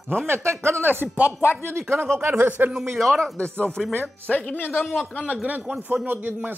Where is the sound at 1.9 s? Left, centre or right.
Right.